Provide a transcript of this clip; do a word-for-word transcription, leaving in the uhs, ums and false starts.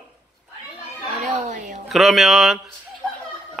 어려워요. 그러면.